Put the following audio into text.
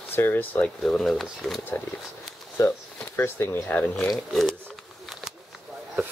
Service like the one of those little teddy. So, first thing we have in here is the